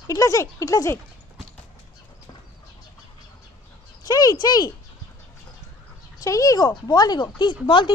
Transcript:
ఇట్లా చెయ్యి, ఇట్లా చెయ్యి, చెయ్యి చెయ్యి చెయ్యి. ఇగో బాల్, ఇగో బాల్.